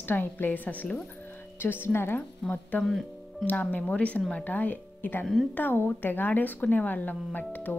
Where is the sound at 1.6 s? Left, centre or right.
Left.